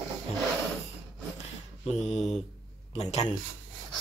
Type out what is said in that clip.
มัน เหมือนกัน